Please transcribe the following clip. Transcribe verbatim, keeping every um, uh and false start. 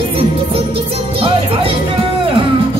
はい、愛してる。